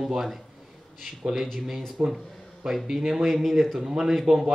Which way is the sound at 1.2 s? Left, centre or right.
Right.